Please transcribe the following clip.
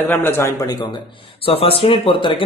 டெலிகிராம்ல join பண்ணிக்கோங்க. So first unit பொறுத்த வரைக்கும்.